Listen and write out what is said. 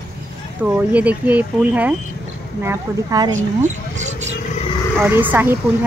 तो ये देखिए ये पुल है, मैं आपको दिखा रही हूँ, और ये शाही पुल है।